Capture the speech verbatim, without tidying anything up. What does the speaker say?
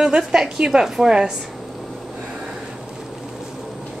Lift that cube up for us.